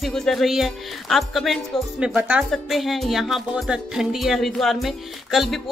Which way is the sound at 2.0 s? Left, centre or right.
Right.